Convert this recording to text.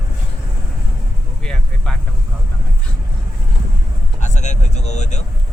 बघूया काही पान टाकून गावता काय. असं काय खायचो गवत देव.